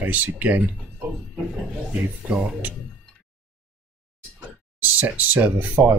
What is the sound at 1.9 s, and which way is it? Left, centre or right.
Speech, right.